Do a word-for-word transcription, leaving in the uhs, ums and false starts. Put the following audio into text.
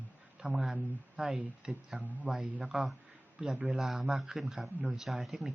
ทำงานได้เสร็จอย่างไว แล้วก็ประหยัดเวลามากขึ้นครับ โดยใช้เทคนิค